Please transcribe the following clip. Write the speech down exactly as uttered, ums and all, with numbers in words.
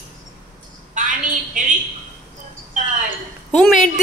Vani, very good. Who made